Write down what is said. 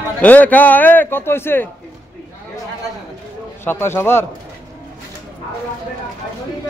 এ কা এ কত হয়েছে? 27,000।